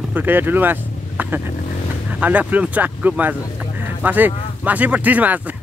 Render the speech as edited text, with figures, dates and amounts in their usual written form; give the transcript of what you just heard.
Bergaya dulu, Mas. Anda belum sanggup, Mas. Masih pedis, Mas.